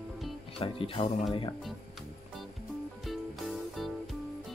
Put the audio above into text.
ใส่สีเทาลงมาเลยครับ